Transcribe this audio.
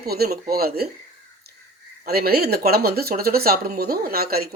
வந்து நமக்கு போகாது. அதே மாதிரி இந்த குழம்பு வந்து சுட சுட சாப்பிடும்போதும் நாக்கு அரிக்கும்.